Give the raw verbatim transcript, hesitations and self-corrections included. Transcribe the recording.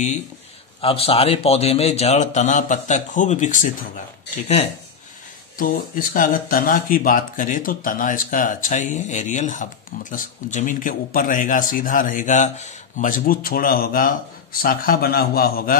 अब सारे पौधे में जड़, तना, पत्ता खूब विकसित होगा, ठीक है। तो इसका अगर तना की बात करें तो तना इसका अच्छा ही है, एरियल हब मतलब जमीन के ऊपर रहेगा, सीधा रहेगा, मजबूत थोड़ा होगा, शाखा बना हुआ होगा।